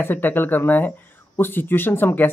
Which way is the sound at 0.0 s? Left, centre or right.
Left.